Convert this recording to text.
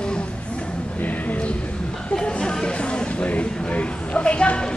Yeah. Wait, wait. Okay, jump.